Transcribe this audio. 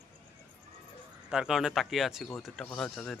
তার কারণে তাকিয়ে আছি কবুতরটা কোথাও যাতে।